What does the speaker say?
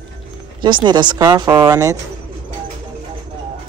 Just need a scarf around it.